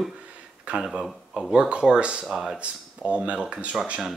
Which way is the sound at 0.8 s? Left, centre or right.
Centre.